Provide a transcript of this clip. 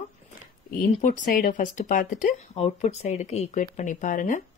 Input சைடை first பார்த்துட்டு output சைடுக்கு ஈக்குவேட் பண்ணி பாருங்கள்.